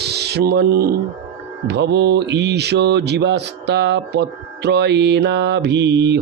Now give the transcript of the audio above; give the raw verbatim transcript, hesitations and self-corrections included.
ভব ঈশ জীবাস্তা পত্রয়েনাভি।